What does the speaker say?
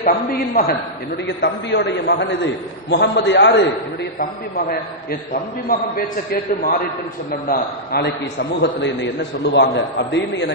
தம்பியின் மகன், என்னுடைய தம்பியோடைய மகன் இது. முகம்மது யாரு? என்னுடைய தம்பி மகன். என் தம்பி மகன் பேச்ச கேட்டு மாறிட்டுன்னு சொன்னோம்னா நாளைக்கு சமூகத்துல என்னை என்ன சொல்லுவாங்க அப்படின்னு எனக்கு.